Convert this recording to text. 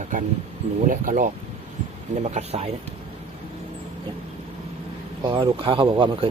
กันหนูและกระรอก มันจะมากัดสายเนี่ย พอลูกค้าเขาบอกว่ามันเคย